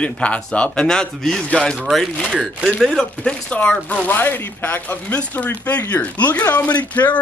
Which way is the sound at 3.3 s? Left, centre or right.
Centre.